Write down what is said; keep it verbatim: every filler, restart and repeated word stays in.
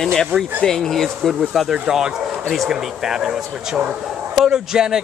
And everything. He is good with other dogs, and he's gonna be fabulous with children. Photogenic.